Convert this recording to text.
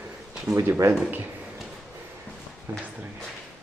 Будівельники. Майстри.